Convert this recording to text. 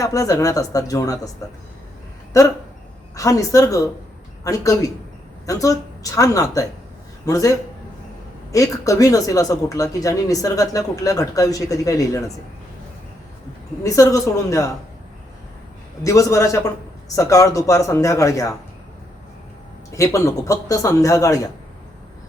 आपल्या जगण्यात असतात, जीवनात असतात. तर हा निसर्ग आणि कवी यांचं छान नातं आहे. म्हणजे एक कवी नसेल असं कुठला की ज्यांनी निसर्गातल्या कुठल्या घटकाविषयी कधी काही लिहिलं नसेल. निसर्ग सोडून द्या, दिवसभराचे आपण सकाळ, दुपार, संध्याकाळ घ्या, हे पण नको, फक्त संध्याकाळ घ्या.